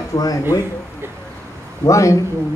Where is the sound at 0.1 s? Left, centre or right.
Left.